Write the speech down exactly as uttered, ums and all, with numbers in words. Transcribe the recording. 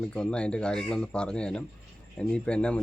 ഒന്ന് അതിന്റെ കാര്യങ്ങളൊന്ന് പറഞ്ഞു തരണം. ഇനിയിപ്പോൾ എന്നാ.